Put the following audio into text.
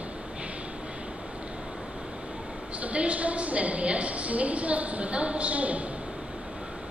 Στο τέλος κάθε συνεδρίας συνήθιζα να τους ρωτάω πώς ένιωθαν.